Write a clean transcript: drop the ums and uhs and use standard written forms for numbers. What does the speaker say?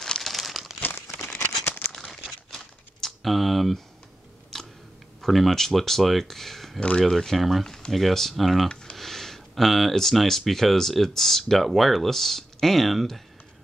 Pretty much looks like every other camera, I guess. I don't know. It's nice because it's got wireless and